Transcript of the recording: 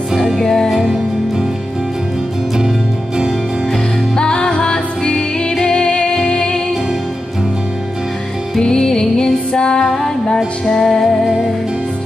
Again. My heart's beating, beating inside my chest.